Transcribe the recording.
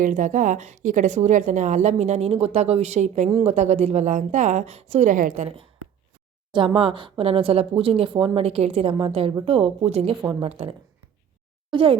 ಹೇಳಿದಾಗ ಈ ಕಡೆ ಸೂರ್ಯ ಹೇಳ್ತಾನೆ, ಅಲ್ಲ ಮೀನಾ, ನೀನು ಗೊತ್ತಾಗೋ ವಿಷಯ ಈ ಪೆಂಗ್ ಗೊತ್ತಾಗೋದಿಲ್ವಲ್ಲ ಅಂತ ಸೂರ್ಯ ಹೇಳ್ತಾನೆ. ಅಮ್ಮ, ನಾನೊಂದ್ಸಲ ಪೂಜೆಗೆ ಫೋನ್ ಮಾಡಿ ಕೇಳ್ತೀನಮ್ಮ ಅಂತ ಹೇಳ್ಬಿಟ್ಟು ಪೂಜೆಗೆ ಫೋನ್ ಮಾಡ್ತಾನೆ. ಪೂಜಾ.